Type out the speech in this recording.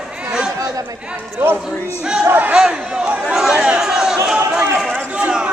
Oh, that might be mine. Ovaries. There you go. Thank you for every time.